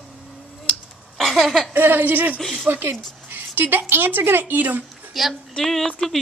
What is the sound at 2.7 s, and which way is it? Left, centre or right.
Speech, right.